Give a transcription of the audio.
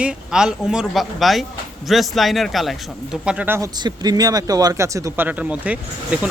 Al Umar by dress লাইনের collection. দোপাট্টাটা হচ্ছে প্রিমিয়াম একটা ওয়ার্ক আছে দোপাট্টাটার মধ্যে দেখুন।